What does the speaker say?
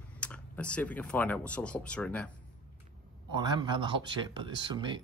Let's see if we can find out what sort of hops are in there. Well, I haven't found the hops yet, but this for me,